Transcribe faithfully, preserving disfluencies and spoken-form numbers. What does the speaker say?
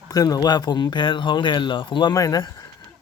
เพื่อนบอกว่าผมแพ้ท้องแทนเหรอ ผมว่าไม่นะ